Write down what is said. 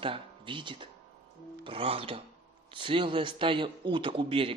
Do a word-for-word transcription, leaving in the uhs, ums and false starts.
Та видит, правда, целая стая уток у берега.